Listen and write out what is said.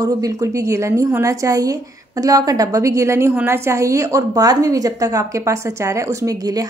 और वो बिल्कुल भी गीला नहीं होना चाहिए, मतलब आपका डब्बा भी गीला नहीं होना चाहिए। और बाद में भी जब तक आपके पास अचार है उसमें गीले।